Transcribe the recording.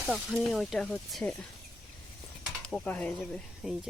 তখনই ওইটা হচ্ছে পোকা হয়ে যাবে। এই যে।